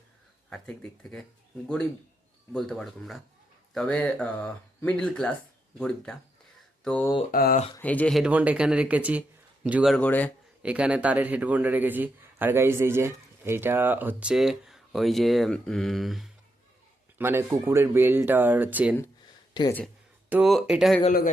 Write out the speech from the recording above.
আর্থিক দিক থেকে গরিব বলতে পারো তোমরা, তবে মিডল ক্লাস গরিবটা। তো এই যে হেডফোনটা এখানে রেখেছি জোগাড় করে, এখানে তারের হেডফোনটা রেখেছি। আর গাইস এই যে এইটা হচ্ছে ওই যে মানে কুকুরের বেল্ট আর চেন, ঠিক আছে। তো এটা হয়ে গেল।